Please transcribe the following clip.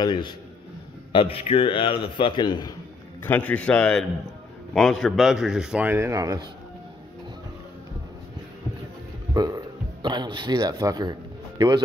These obscure out of the fucking countryside monster bugs are just flying in on us. I don't see that fucker. He was.